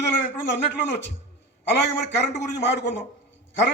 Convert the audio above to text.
అనేటువంటి అన్నిట్లోనూ వచ్చింది. అలాగే మరి కరెంటు గురించి మాట్లాడుకుందాం. కరెంట్.